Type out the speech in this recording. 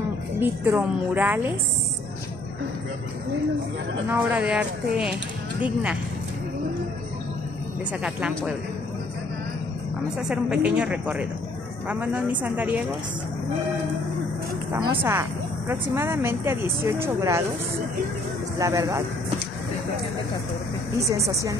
Vitromurales, una obra de arte digna de Zacatlán, Puebla. Vamos a hacer un pequeño recorrido. Vámonos, mis andariegos. Estamos a aproximadamente a 18 grados, la verdad. Y sensación.